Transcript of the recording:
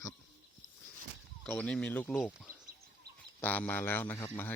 ครับ ก็วันนี้มีลูกๆตามมาแล้วนะครับมาให้